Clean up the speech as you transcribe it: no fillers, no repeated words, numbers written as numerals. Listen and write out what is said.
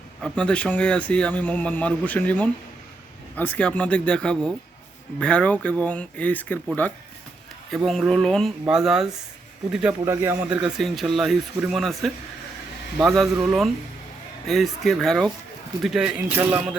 আপনাদের সঙ্গে আছি আমি মোহাম্মদ মারুফ হোসেন রিমন। আজকে আপনাদের দেখাবো ভ্যারক এবং এইচকের প্রোডাক্ট এবং রোলন, বাজাজ, প্রতিটা প্রোডাক্টই আমাদের কাছে ইনশাল্লাহ হিউজ পরিমাণ আছে। বাজাজ, রোলন, এইচকে, ভ্যারক প্রতিটা ইনশাল্লাহ আমাদের।